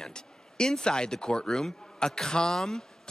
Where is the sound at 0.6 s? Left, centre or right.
Centre.